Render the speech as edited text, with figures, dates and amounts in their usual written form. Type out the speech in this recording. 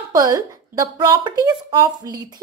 The properties of lithium.